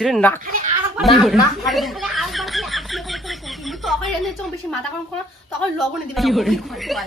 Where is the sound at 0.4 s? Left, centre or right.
Right.